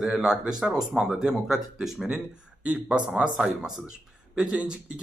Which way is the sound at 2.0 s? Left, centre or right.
Centre.